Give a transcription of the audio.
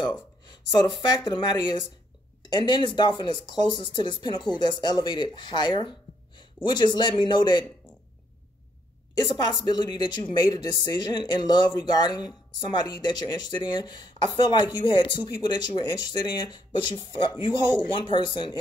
So the fact of the matter is, and then this dolphin is closest to this pentacle that's elevated higher, which is letting me know that it's a possibility that you've made a decision in love regarding somebody that you're interested in. I feel like you had two people that you were interested in, but you hold one person.